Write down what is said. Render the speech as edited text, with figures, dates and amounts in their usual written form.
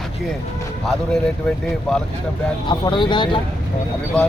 హాజరైనటువంటి Balakrishna fans అభిమానులు.